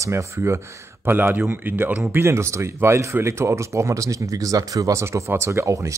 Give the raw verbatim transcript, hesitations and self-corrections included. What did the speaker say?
Mehr für Palladium in der Automobilindustrie, weil für Elektroautos braucht man das nicht und wie gesagt für Wasserstofffahrzeuge auch nicht.